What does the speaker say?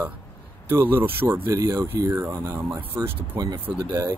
Do a little short video here on my first appointment for the day.